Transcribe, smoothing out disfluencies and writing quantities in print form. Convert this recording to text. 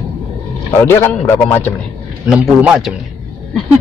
Kalau dia kan berapa macam nih? 60 macam nih.